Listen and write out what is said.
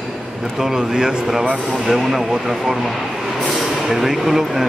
Yo todos los días trabajo de una u otra forma. El vehículo en el